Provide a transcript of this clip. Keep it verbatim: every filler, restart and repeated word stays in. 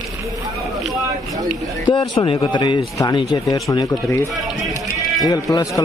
તેરસો ને એકત્રીસ ધાણી છે, તેરસો ને એકત્રીસ, એલ પ્લસ.